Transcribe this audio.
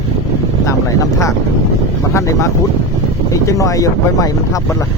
น้ำไหลนำทาง บ่ทันได้มาขุด อีกจักหน่อยอยู่ ใบไม้มันทับเบิดละ